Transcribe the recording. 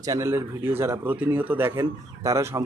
চ্যানেলের ভিডিও যারা প্রতিনিয়ত দেখেন তারা।